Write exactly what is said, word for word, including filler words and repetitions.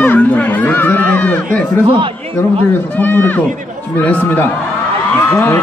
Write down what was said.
밀려서 오래 기다리게 해드렸는데 그래서 여러분들을 위해서 선물을 또 준비를 했습니다.